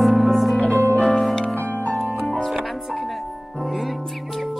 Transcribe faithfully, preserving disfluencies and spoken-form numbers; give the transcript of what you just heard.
It's romantic, isn't it? Mm.